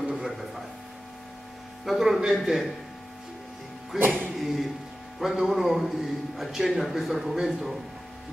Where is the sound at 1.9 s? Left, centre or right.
Centre.